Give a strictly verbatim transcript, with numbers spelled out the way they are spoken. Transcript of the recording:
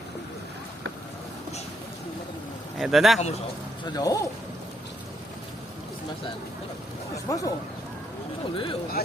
Ito na. Sa jauh. Christmasan. Christmas oh.